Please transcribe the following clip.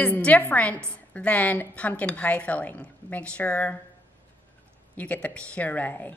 Is different than pumpkin pie filling. Make sure you get the puree.